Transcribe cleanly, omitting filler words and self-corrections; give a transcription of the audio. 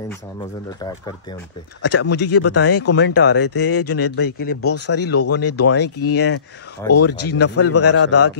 इंसानों से अटैक करते हैं उन पे। अच्छा मुझे ये बताएं, कमेंट आ रहे थे जुनैद भाई के लिए, बहुत सारी लोगों ने दुआएं की हैं और जी नफल वगैरह अदा।